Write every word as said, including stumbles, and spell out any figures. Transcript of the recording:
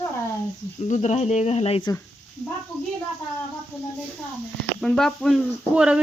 दूध राहिले घालायचं. बापू गेला आता, बापूला लय काम आहे. पण बापून पोरं.